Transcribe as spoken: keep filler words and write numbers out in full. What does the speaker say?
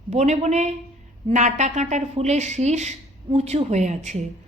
বনে বনে নাটা কাঁটার ফুলের শীষ উঁচু হয়ে আছে।